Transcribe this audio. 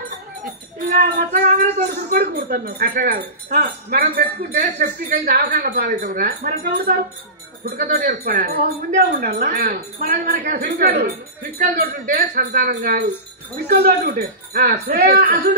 ఇక మచ్చగానే తొలుసుడు కొడుకు పుడతాను. అట్లా కాదు, మనం పెట్టుకుంటే సెప్టిక్ అయి దవాఖాన పాలవుతాం రా. మరి ఎట్లా పుడతారు? పుట్టుకతోటి ఏర్పడాలి. ముందే ఉండాలా? మరి మనకి పిక్కలతోటి ఉంటే సంతానం కాదు. పిక్కలతోటి ఉంటే అసలు.